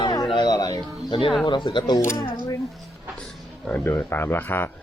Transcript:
มันเป็นอะไรต่ออะไรอันนี้เป็นพวกหนังสือการ์ตูน ดูตามราคา